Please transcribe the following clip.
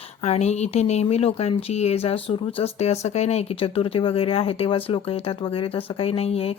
आणि इथे नेहमी लोकांची ये जा सुरूच असते. असं काही नाही की चतुर्थी वगैरे आहे तेव्हाच लोक येतात वगैरे, तसं काही नाही आहे.